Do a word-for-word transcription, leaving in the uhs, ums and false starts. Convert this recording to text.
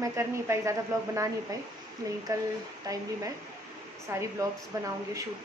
मैं कर नहीं पाई, ज़्यादा व्लॉग बना नहीं पाई, लेकिन कल टाइमली मैं सारी व्लॉग्स बनाऊंगी, शूट।